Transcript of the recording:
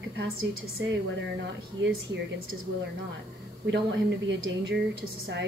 Capacity to say whether or not he is here against his will or not. We don't want him to be a danger to society.